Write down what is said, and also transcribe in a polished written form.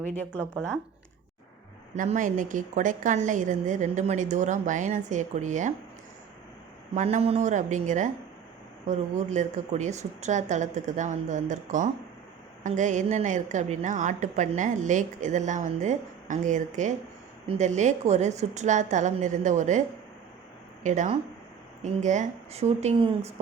வீடியோக்குள்ளே போகலாம். நம்ம இன்றைக்கி கொடைக்கானலில் இருந்து 2 மணி தூரம் பயணம் செய்யக்கூடிய மன்னவனூர் அப்படிங்கிற ஒரு ஊரில் இருக்கக்கூடிய சுற்றுலா தலத்துக்கு தான் வந்திருக்கோம். அங்கே என்னென்ன இருக்குது அப்படின்னா ஆட்டுப்பண்ணை, லேக் இதெல்லாம் அங்கே இருக்குது. இந்த லேக் ஒரு சுற்றுலா தலம் நிறைந்த ஒரு இடம். இங்கே ஷூட்டிங்.